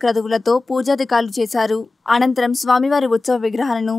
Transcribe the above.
క్రతువులతో పూజాధికారులు చేశారు. అనంతరం స్వామివారి ఉత్సవ విగ్రహాలను